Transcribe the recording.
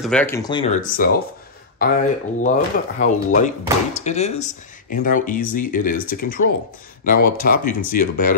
The vacuum cleaner itself, I love how lightweight it is and how easy it is to control. Now up top, you can see you have a battery.